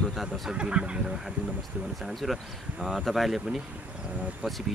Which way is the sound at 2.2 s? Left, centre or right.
Centre.